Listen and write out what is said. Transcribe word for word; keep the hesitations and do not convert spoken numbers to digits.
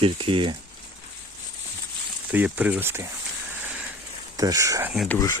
Тільки дає прирости. Теж не дуже.